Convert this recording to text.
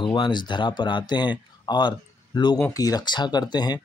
भगवान इस धरा पर आते हैं और लोगों की रक्षा करते हैं।